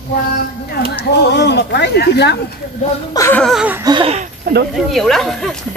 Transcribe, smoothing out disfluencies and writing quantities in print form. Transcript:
Ô, mặc váy thì xinh lắm. Đốt nhiều lắm.